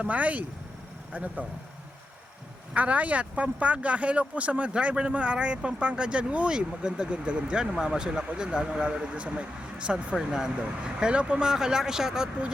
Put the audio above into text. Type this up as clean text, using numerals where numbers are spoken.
May, ano to? Arayat, Pampanga. Hello po sa mga driver ng mga Arayat, Pampanga dyan. Uy, maganda-ganda dyan. Namamasyal ako dyan, lalo-lalo na dyan sa may San Fernando. Hello po mga kalaki, shoutout po.